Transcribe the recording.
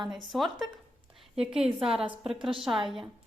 Сортик, який зараз прикрашає.